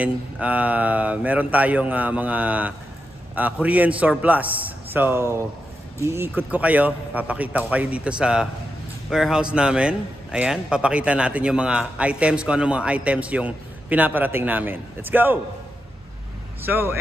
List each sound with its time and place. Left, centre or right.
0.0 s a man's voice: centre
16.6 s speech: centre